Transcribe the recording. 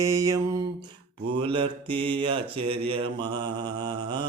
പുലർത്തി ആശ്ചര്യമാ.